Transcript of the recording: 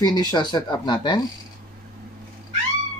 Finish setup natin.